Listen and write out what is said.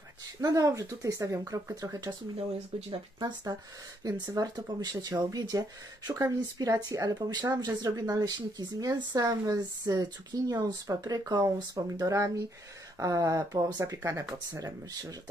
No dobrze, tutaj stawiam kropkę, trochę czasu minęło, jest godzina 15, więc warto pomyśleć o obiedzie. Szukam inspiracji, ale pomyślałam, że zrobię naleśniki z mięsem, z cukinią, z papryką, z pomidorami, zapiekane pod serem. Myślę, że to